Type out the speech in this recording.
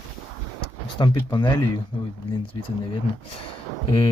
Ось там під панелею, ой, блін, звідси не видно.